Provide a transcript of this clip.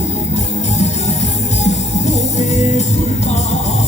봄의 불마.